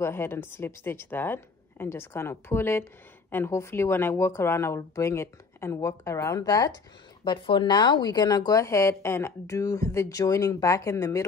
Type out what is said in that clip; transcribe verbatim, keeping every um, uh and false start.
Go ahead and slip stitch that and just kind of pull it, and hopefully when I work around, I will bring it and work around that. But for now, we're gonna go ahead and do the joining back in the middle.